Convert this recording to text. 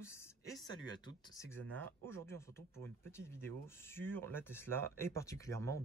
Et salut à toutes, c'est Xana. Aujourd'hui on se retrouve pour une petite vidéo sur la Tesla et particulièrement